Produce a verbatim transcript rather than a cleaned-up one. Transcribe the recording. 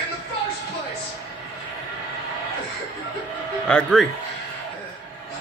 In the first place. I agree.